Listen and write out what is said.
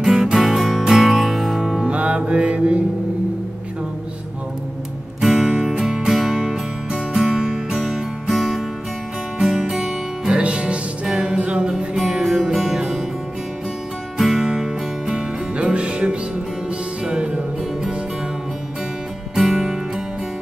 My baby comes home. As she stands on the pier looking out, no ships in sight of town.